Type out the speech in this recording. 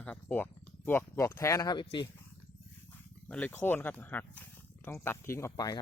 นะครับปลวกแท้นะครับ FC มันเลยโค่นครับหัก ต้องตัดทิ้งออกไปครับ